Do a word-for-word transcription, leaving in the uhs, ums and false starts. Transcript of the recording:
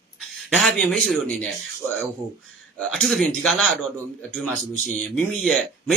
ဒါအပြင်မိတ်ဆွေတို့အနေနဲ့ဟိုအထူးသဖြင့်ဒီကာလအတော်အတွင်းမှာဆိုလို့ရှိရင်မိမိရဲ့မိ